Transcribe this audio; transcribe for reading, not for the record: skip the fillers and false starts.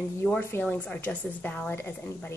Your feelings are just as valid as anybody.